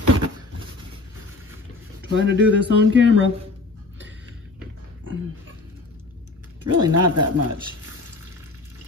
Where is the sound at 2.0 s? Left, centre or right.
Right.